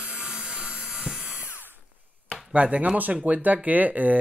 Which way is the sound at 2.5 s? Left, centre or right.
Right.